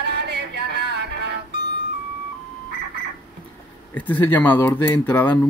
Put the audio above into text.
Este es el llamador de entrada número.